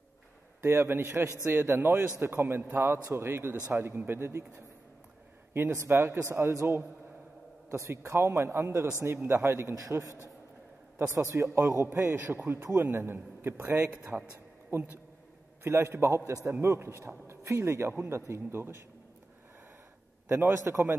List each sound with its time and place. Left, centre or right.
0.6 s a man's voice: right
5.9 s a man's voice: right
9.8 s a man's voice: right
11.1 s a man's voice: right
20.2 s speech: right